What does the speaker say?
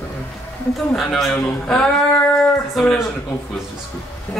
Então, Ah, não, eu nunca. Vocês estão me deixando confuso, desculpa.